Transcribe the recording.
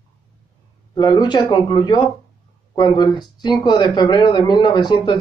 La lucha concluyó cuando el 5 de febrero de 1900.